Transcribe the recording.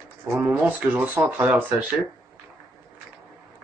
Pour le moment, ce que je ressens à travers le sachet,